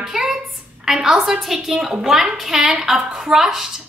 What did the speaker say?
Carrots. I'm also taking 1 can of crushed